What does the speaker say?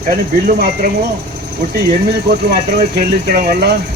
కానీ బిల్లు మాత్రము పుట్టి 8 కోట్లు మాత్రమే చెల్లించడం వల్ల.